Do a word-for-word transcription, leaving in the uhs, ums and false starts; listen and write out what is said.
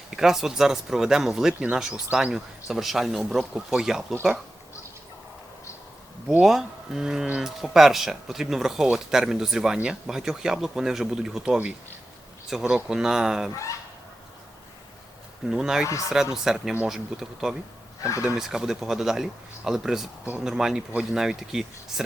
Якраз от зараз проведемо в липні нашу останню завершальну обробку по яблуках. Бо, по-перше, потрібно враховувати термін дозрівання багатьох яблук, вони вже будуть готові цього року на, ну, навіть на середину серпня можуть бути готові. Там подивимося, яка буде погода далі. Але при нормальній погоді навіть такі